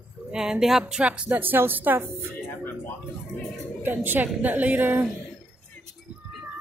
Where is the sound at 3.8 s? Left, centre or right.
Right.